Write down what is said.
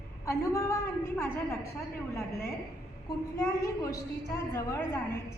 अनुभवाअंती माझ्या लक्षात येऊ लागलंय, कुठल्याही गोष्टीच्या जवळ जाण्याची.